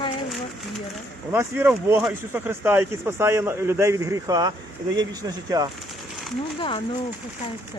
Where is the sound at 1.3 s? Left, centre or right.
Centre.